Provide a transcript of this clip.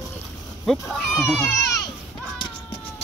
Oop.